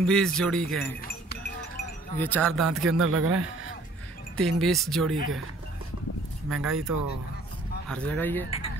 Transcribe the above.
20 जोड़ी के हैं ये, 4 दांत के अंदर लग रहे हैं, 3.20 जोड़ी के। महंगाई तो हर जगह ही है।